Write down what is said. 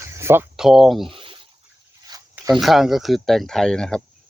ฟักทอง ข้างๆ ก็คือแตงไทยนะครับ